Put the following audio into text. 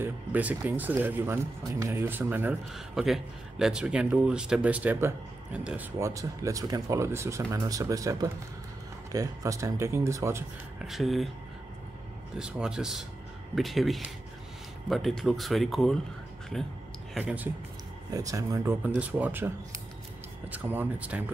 Basic things they are given in your user manual. Okay, let's we can do step by step in this watch. Let's we can follow this user manual step by step. Okay, first time taking this watch. Actually this watch is a bit heavy, but it looks very cool. Actually, I can see. I'm going to open this watch. Let's come on, it's time to